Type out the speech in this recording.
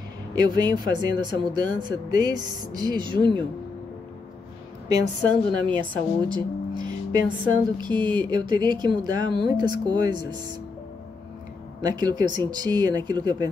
Eu venho fazendo essa mudança desde junho, pensando na minha saúde, pensando que eu teria que mudar muitas coisas naquilo que eu sentia, naquilo que eu pensava.